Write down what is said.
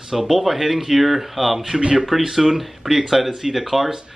So both are heading here, should be here pretty soon. Pretty excited to see the cars.